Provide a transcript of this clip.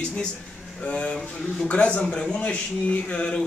Business lucrează împreună și reușesc.